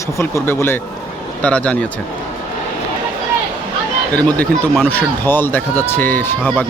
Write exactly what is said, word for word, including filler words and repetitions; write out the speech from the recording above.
সফল করবে বলে তারা জানিয়েছে। এর মধ্যে কিন্তু মানুষের ঢল দেখা যাচ্ছে শাহবাগ।